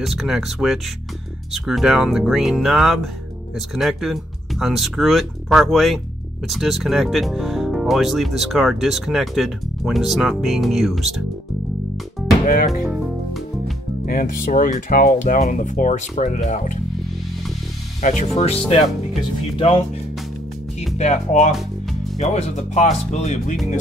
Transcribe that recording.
Disconnect switch, screw down the green knob, it's connected, unscrew it partway, it's disconnected. Always leave this car disconnected when it's not being used. Back and throw your towel down on the floor, spread it out. That's your first step, because if you don't keep that off, you always have the possibility of leaving this